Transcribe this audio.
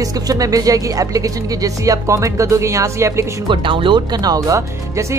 Description में मिल जाएगी application की। जैसे ही आप कमेंट कर दोगे यहाँ से एप्लीकेशन को डाउनलोड करना होगा। जैसे